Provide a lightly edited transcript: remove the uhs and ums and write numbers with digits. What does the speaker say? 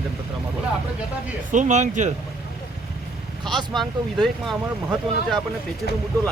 આવેદનપત્ર અમારું. શું માંગ છે? ખાસ માંગ તો વિધેયકમાં અમારો મહત્વનો છે, આપણને પેચીદો મુદ્દો.